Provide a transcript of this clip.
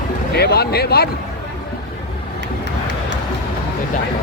เทบอลเทบอล เตะจาก